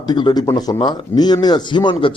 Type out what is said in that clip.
Article ready பண்ண சொன்னா நீ என்னையா சீமான் கட்சி?